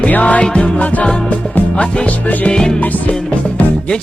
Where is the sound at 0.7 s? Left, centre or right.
Left.